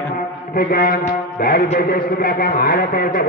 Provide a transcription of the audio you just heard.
Pegang dari BJS ke belakang ada Toto.